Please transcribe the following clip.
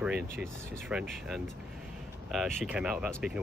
Korean, she's French, and she came out without speaking a